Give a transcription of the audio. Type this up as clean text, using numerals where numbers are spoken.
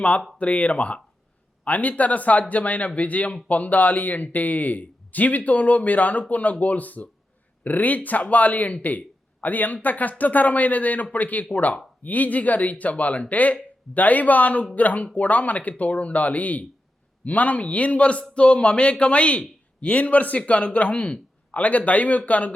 మాత్రే నమః. అనితర సాధ్యమైన విజయం పొందాలి అంటే, జీవితంలో మీరు అనుకున్న గోల్స్ రీచ్ అవ్వాలి అంటే, అది ఎంత కష్టతరమైనదైనప్పటికీ కూడా ఈజీగా రీచ్ అవ్వాలంటే దైవానుగ్రహం కూడా మనకి తోడుండాలి. మనం యూనివర్స్తో మమేకమై యూనివర్స్ యొక్క అనుగ్రహం, అలాగే దైవం యొక్క అనుగ్రహం.